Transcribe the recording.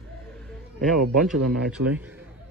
They have a bunch of them actually.